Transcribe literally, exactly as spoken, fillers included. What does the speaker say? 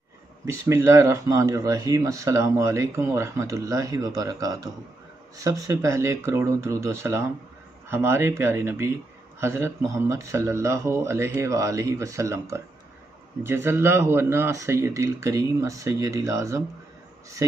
बिस्मिल्लाहिर्रहमानिर्रहीम। अस्सलामु अलैकुम वरहमतुल्लाहि वबरकातुहू। सबसे पहले करोड़ों दरूद व सलाम हमारे प्यारे नबी हज़रत मोहम्मद सल्लल्लाहु अलैहि वआलिहि वसल्लम पर। जज़ल्लाहु अन्ना सय्यदिल करीम सय्यदिल आज़म।